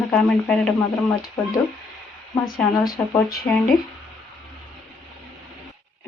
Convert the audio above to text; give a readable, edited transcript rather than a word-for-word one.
Comment పెట్టడం మాత్రం మర్చిపోద్దు. మా ఛానల్ సపోర్ట్ చేయండి.